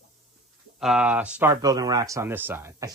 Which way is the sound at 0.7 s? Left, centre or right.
Centre.